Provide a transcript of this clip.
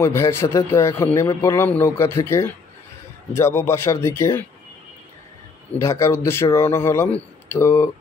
ওই ভাইয়ের সাথে। তো এখন নেমে পড়লাম নৌকা থেকে, যাব বাসার দিকে, ঢাকার উদ্দেশ্যে রওনা হলাম। তো।